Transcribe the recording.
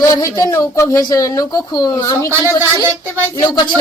হইতে নৌকো ভেসে নৌকো আমি কি করছি, নৌকো।